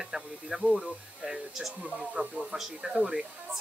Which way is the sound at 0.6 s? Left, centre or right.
Right.